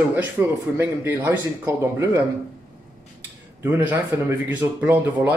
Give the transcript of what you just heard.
Sou, ech fuere vu mengem Deel. Hei sinn d'Cordon Bleuen. Do hunn ech einfach nëmme, wéi gesot, Blanc de volaille.